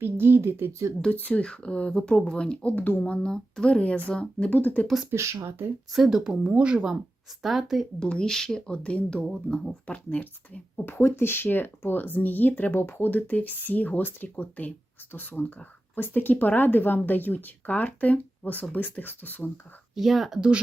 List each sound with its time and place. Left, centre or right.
0.0 s speech: right
0.7 s speech: right
1.1 s speech: left
2.7 s speech: left
3.0 s speech: centre
4.5 s speech: left
5.1 s speech: right
5.9 s speech: centre
7.4 s speech: centre
7.9 s speech: centre
9.2 s speech: centre
9.8 s speech: left
10.8 s speech: left
20.0 s speech: centre